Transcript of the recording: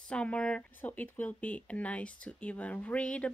Summer, so it will be nice to even read.